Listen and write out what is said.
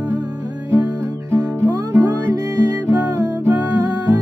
ओ भोले बाबा।